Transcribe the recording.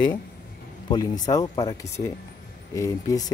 Polinizado para que se empiece.